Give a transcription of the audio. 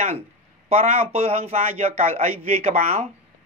ប្រើអំពើហិង្សាយកកៅអីវាយក្បាល។